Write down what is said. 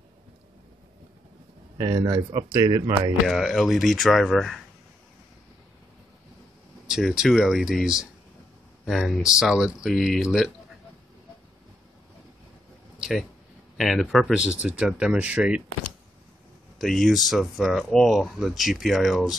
And I've updated my LED driver to 2 LEDs and solidly lit. Okay, and the purpose is to demonstrate the use of all the GPIOs.